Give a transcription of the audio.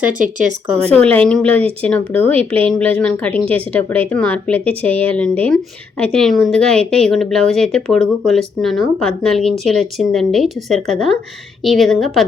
Check చేసుకోవాలి. So lining blouse ఇచ్చినప్పుడు ఈ ప్లెయిన్ బ్లౌజ్ మనం కటింగ్ చేసేటప్పుడు అయితే మార్పులు అయితే చేయాలండి. అయితే నేను ముందుగా అయితే ఇగోండి బ్లౌజ్ అయితే పొడుగు కొలుస్తున్నాను. 14 ఇంచీలు వచ్చిందండి. చూసారు కదా, ఈ విధంగా.